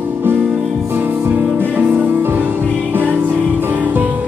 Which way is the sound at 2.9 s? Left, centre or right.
Right.